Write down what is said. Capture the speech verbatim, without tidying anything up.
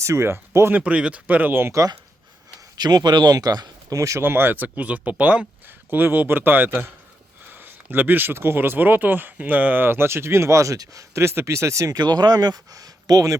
Працює. Повний привід, переломка. Чому переломка? Тому що ламається кузов пополам, коли ви обертаєте. Для більш швидкого розвороту. Е, Значить, він важить триста п'ятдесят сім кілограмів. Повний.